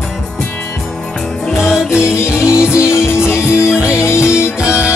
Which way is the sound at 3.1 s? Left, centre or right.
Left.